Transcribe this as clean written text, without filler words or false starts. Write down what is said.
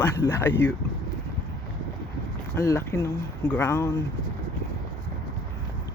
Ang layo. Ang laki ng ground.